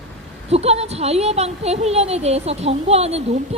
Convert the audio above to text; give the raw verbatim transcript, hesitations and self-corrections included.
북한은 자유의 방패 훈련에 대해서 경고하는 논평.